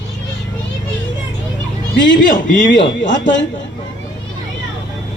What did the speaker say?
ബീബിയോ? ബീവിയോ? അത്.